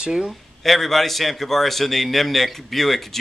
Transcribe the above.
Hey everybody, Sam Kavaris in the Nimnicht Buick